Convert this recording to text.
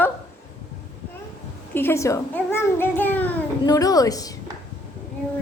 কি খাইছো? নুডলস।